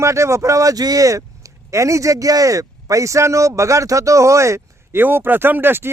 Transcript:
માટે વપરાવા જોઈએ એની જગ્યાએ પૈસાનો બગાડ થતો હોય એવું પ્રથમ દ્રષ્ટિએ.